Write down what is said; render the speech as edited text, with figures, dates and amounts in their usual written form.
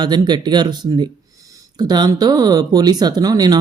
కాదని గట్టిగా అరుస్తుంది. దాంతో పోలీస్ అతను నేను